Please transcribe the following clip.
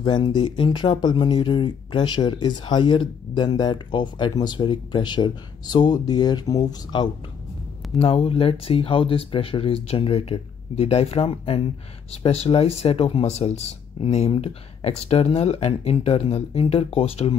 When the intrapulmonary pressure is higher than that of atmospheric pressure, so the air moves out. Now let's see how this pressure is generated. The diaphragm and specialized set of muscles named external and internal intercostal